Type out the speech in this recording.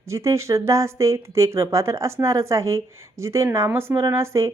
जिथे श्रद्धा असते तिथे कृपा तर असणारच आहे. जिथे नामस्मरण असते.